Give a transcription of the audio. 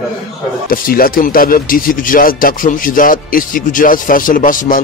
तफसीलात के मुताबिक DC Gujrat doctor Shahzad, AC Gujrat Faisal Abbas.